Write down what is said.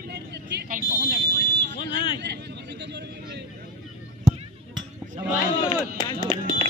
কাল কখন যাবে?